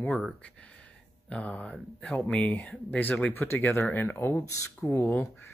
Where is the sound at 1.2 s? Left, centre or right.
Centre.